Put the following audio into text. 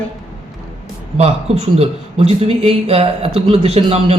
বাহ, খুব সুন্দর। বলছি তুমি এই এতগুলো দেশের নাম।